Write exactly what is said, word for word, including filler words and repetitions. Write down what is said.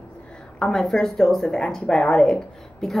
On my first dose of antibiotic, because